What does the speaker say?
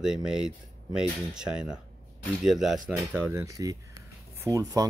They made in China. DDL-9000C, full function.